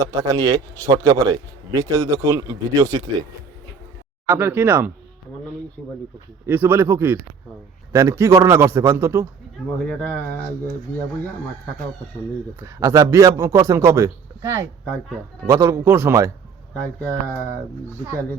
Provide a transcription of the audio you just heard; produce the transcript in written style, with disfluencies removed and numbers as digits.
টাকা নিয়ে সটকে পড়ে। বিস্তারিত দেখুন ভিডিও চিত্রে। আপনার কি নাম? আমার নাম ইউসুফ আলী ফকির। ইউসুফ আলী ফকির। হ্যাঁ। তাহলে কি ঘটনা ঘটছে কোন তো একটু? মহিলাটা এই যে বিয়া বইয়া আমার টাকা পয়সা নিয়ে গেছে। আচ্ছা, বিয়ে করছেন কবে? কালকে। গত কোন সময়? কালকে বিকালে।